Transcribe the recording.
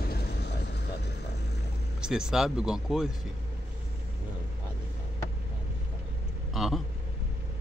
Pode falar. Você sabe alguma coisa, filho? Não, pode falar. Pode falar. Aham.